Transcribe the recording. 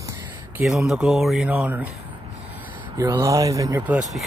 Give him the glory and honor. You're alive and you're blessed because